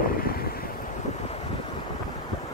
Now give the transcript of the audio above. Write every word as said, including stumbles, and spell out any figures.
(no speech)